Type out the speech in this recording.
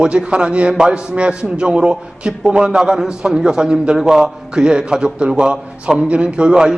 오직 하나님의 말씀의 순종으로 기쁨으로 나가는 선교사님들과 그의 가족들과 섬기는 교회와.